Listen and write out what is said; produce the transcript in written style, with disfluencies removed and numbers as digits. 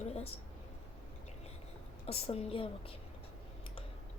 Buraya. Aslanım gel bakayım.